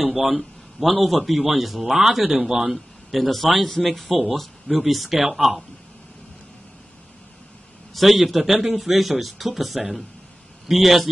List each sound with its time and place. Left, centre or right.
0.0 s a man's voice: centre
7.9 s a man's voice: centre